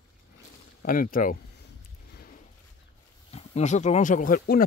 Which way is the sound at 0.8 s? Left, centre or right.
Left.